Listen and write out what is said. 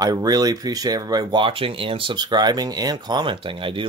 I really appreciate everybody watching and subscribing and commenting. I do